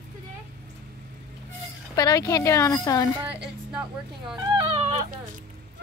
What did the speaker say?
Today. But I can't do it on a phone. But it's not working on my phone.